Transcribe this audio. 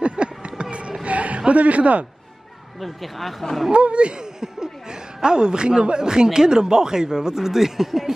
Wat heb je gedaan? Ik ben tegen aangegaan. Ouwe, we gingen kinderen een bal geven. Wat doe je?